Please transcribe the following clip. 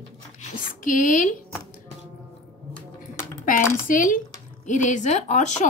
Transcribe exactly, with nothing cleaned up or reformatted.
Scale, pencil, eraser और।